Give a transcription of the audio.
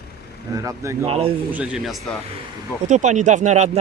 Radnego w Urzędzie Miasta Bochni. Bo to pani dawna radna.